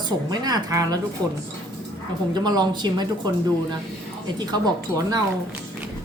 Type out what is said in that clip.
สมไม่น่าทานแล้วทุกคน เดี๋ยวผมจะมาลองชิมให้ทุกคนดูนะไอ้ที่เขาบอกถั่วเน่า